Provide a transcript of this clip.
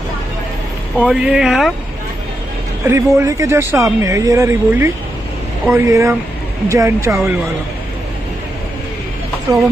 और ये है रिवोली के जस्ट सामने है, ये रहा रिवोली और ये रहा जैन चावल वाला। तो अब हम